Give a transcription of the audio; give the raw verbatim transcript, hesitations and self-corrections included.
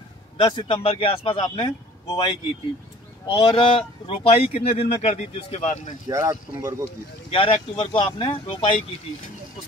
दस सितंबर के आसपास आपने बुवाई की थी। और रोपाई कितने दिन में कर दी थी उसके बाद में? ग्यारह अक्टूबर को की थी। ग्यारह अक्टूबर को आपने रोपाई की थी।